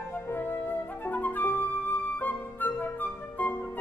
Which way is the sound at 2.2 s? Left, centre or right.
Left.